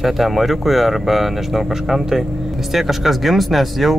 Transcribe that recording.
Tete Mariukui arba nežinau kažkam tai. Vis tiek kažkas gims, nes jau.